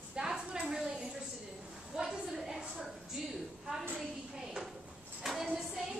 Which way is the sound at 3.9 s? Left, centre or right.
Centre.